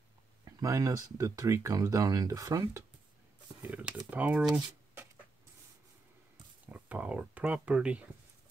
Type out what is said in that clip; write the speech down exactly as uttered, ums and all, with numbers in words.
Minus the three comes down in the front. Here's the power rule or power property.